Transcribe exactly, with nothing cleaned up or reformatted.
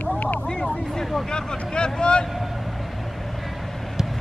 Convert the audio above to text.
Careful, careful.